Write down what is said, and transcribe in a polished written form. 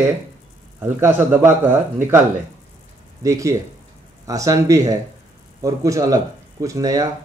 हल्का सा दबाकर निकाल ले। देखिए आसान भी है और कुछ अलग, कुछ नया।